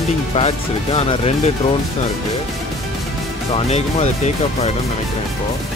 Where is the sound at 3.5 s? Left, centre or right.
Left.